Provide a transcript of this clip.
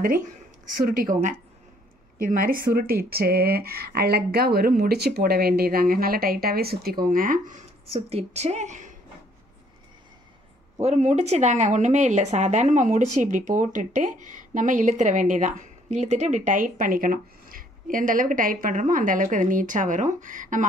மாதிரி சுருட்டிக்கோங்க. இது மாதிரி சுருட்டிட்டு அழகாக ஒரு முடிச்சு போட வேண்டியதாங்க. நல்லா டைட்டாகவே சுற்றிக்கோங்க. சுற்றிட்டு ஒரு முடிச்சு தாங்க, ஒன்றுமே இல்லை. சாதாரணமாக முடிச்சு இப்படி போட்டுட்டு நம்ம இழுத்துற வேண்டியதான். இழுத்துட்டு இப்படி டைட் பண்ணிக்கணும். எந்த அளவுக்கு டைட் பண்ணுறோமோ அந்த அளவுக்கு அது நீட்டாக வரும். நம்ம.